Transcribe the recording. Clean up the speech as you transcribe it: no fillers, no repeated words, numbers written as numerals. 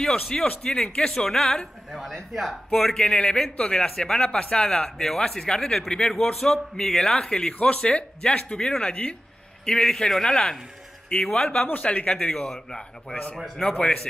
O sí os tienen que sonar. De Valencia. Porque en el evento de la semana pasada de Oasis Garden, el primer workshop, Miguel Ángel y José ya estuvieron allí y me dijeron: Alan, igual vamos a Alicante. Digo, no, no puede ser, no puede ser.